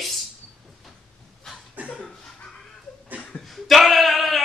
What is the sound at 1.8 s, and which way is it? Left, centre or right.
Cough, right.